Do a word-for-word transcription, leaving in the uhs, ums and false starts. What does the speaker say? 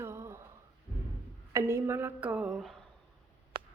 อันนี้มะละกอ